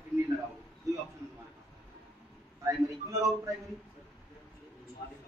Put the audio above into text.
Kidney लगाओगे, दो ही option है तुम्हारे पास। प्राइमरी क्यों लगाओगे प्राइमरी?